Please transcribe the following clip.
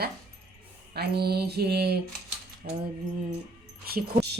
आणि हे ही खूप.